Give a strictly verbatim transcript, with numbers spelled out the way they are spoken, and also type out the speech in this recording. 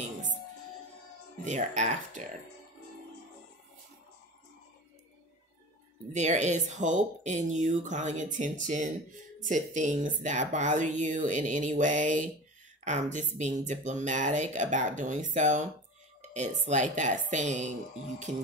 Thereafter. There is hope in you calling attention to things that bother you in any way. Um, just being diplomatic about doing so. It's like that saying, you can